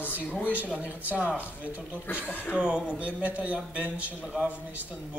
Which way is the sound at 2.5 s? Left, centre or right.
Right.